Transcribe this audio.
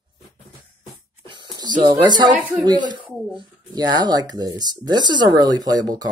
So let's hope we... Actually really cool. Yeah, I like this. This is a really playable card.